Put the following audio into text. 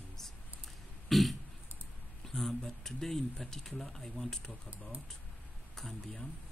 But today in particular, I want to talk about cambium.